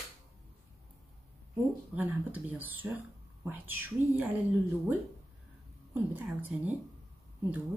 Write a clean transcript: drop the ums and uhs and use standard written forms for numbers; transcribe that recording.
وغنهبط bien sûr واحد شوية على اللون الأول ونبدا عاوتاني ندوز.